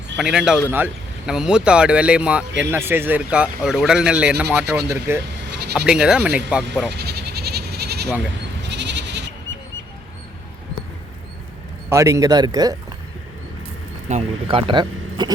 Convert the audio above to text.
12வது நாள். நம்ம மூத்த ஆடு வெள்ளையம்மா என்ன ஸ்டேஜில் இருக்கா, அவரோட உடல்நிலையில் என்ன மாற்றம் வந்திருக்கு அப்படிங்கிறத நம்ம இன்றைக்கி பார்க்க போகிறோம். வாங்க, ஆடு இங்கே தான் இருக்குது, நான் உங்களுக்கு காட்டுறேன்.